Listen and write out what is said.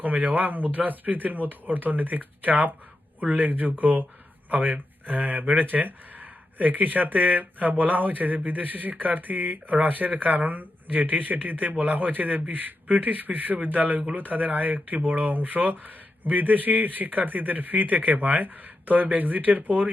কমে যাওয়া, মুদ্রাস্ফীতির মতো অর্থনৈতিক চাপ উল্লেখযোগ্যভাবে বেড়েছে। একই সাথে বলা হয়েছে যে বিদেশি শিক্ষার্থী হ্রাসের কারণ যেটি, সেটিতে বলা হয়েছে যে ব্রিটিশ বিশ্ববিদ্যালয়গুলো তাদের আয়ের একটি বড় অংশ বিদেশি শিক্ষার্থীদের ফি থেকে পায়। তবে ব্রেক্সিটের পর